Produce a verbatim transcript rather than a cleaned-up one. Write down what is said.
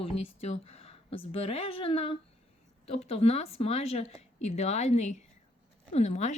Повністю збережена. Тобто в нас майже ідеальний, ну не майже.